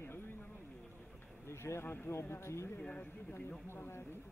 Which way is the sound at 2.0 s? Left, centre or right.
Left.